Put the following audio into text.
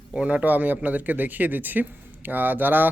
ওড়নাটাও আমি আপনাদেরকে দেখিয়ে দিচ্ছি। যারা